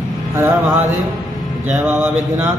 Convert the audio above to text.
हर हर महादेव, जय बाबा वैद्यनाथ।